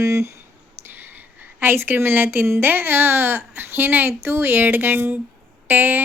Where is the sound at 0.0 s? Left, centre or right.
Right.